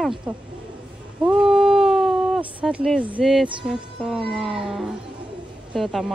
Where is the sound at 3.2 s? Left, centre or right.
Centre.